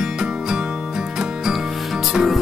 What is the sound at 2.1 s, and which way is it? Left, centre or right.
Music, centre.